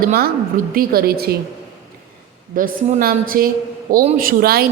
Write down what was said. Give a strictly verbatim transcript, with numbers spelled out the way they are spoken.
કદમાં વૃદ્ધિ કરે છે. દસમું નામ છે ઓમ શુરાય.